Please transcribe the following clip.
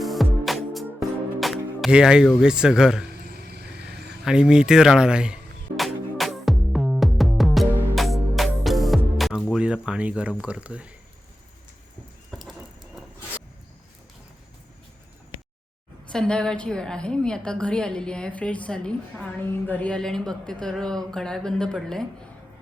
हे आहे योगेशचं घर आणि मी इथेच राहणार आहे. आंघोळीला पाणी गरम करतोय. संध्याकाळची वेळ आहे. मी आता घरी आलेली आहे, फ्रेश झाली आणि घरी आले आणि बघते तर घड्याळ बंद पडलं आहे.